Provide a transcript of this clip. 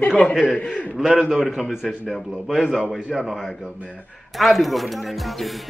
Go ahead, let us know in the comment section down below. But as always, y'all know how I go, man. I do go by the name DJ.